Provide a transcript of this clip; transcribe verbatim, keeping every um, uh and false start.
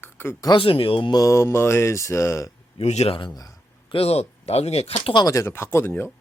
그 가슴이 어마어마해서 요지라는 거야. 그래서 나중에 카톡 한 거 제가 좀 봤거든요.